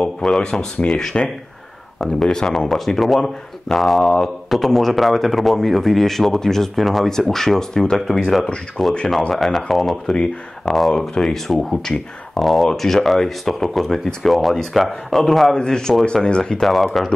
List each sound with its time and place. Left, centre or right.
0.0 s speech: centre
3.8 s a man's voice: centre
12.4 s a man's voice: centre
15.5 s speech: centre
16.6 s a man's voice: centre